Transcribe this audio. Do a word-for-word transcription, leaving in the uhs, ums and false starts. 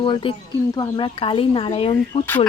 বলতে কিন্তু আমরা কালী নারায়ণপুর চলে।